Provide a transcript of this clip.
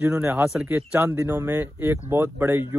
जिन्होंने हासिल किए चंद दिनों में एक बहुत बड़े।